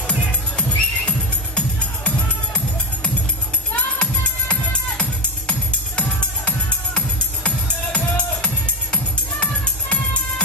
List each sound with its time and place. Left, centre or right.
0.6 s music: left
3.7 s music: left